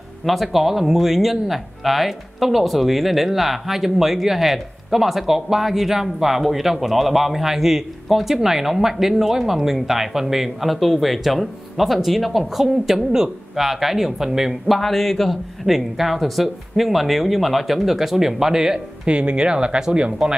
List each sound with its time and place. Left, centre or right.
0.2 s speech: centre
14.8 s speech: centre
19.0 s speech: right